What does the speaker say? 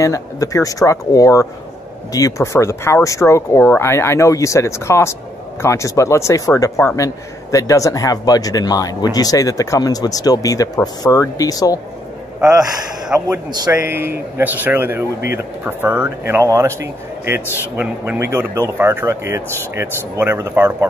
The Pierce truck, or do you prefer the Powerstroke? Or I know you said it's cost conscious, but let's say for a department that doesn't have budget in mind, would you say that the Cummins would still be the preferred diesel? I wouldn't say necessarily that it would be the preferred. In all honesty, it's when we go to build a fire truck, it's whatever the fire department